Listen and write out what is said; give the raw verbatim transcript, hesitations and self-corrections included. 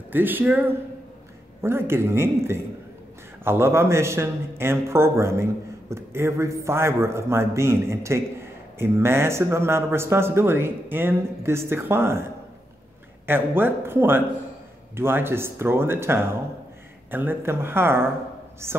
This year, we're not getting anything. I love our mission and programming with every fiber of my being and take a massive amount of responsibility in this decline. At what point do I just throw in the towel and let them hire someone?